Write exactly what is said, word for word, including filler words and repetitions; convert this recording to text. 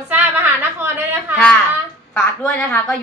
ซ่ามหานครด้วยนะคะ ค่ะ ฝากด้วยนะคะก็